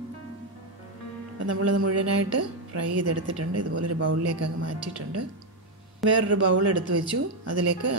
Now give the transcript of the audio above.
അപ്പം നമ്മളത് മുഴുവനായിട്ട് ഫ്രൈ ചെയ്തെടുത്തിട്ടുണ്ട്. ഇതുപോലൊരു ബൗളിലേക്ക് അങ്ങ് മാറ്റിയിട്ടുണ്ട്. വേറൊരു ബൗൾ എടുത്ത് വെച്ചു. അതിലേക്ക്